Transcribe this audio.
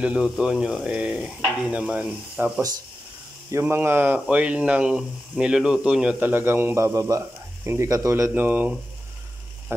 Niluluto nyo, eh hindi naman. Tapos yung mga oil ng niluluto nyo talagang bababa. Hindi katulad nung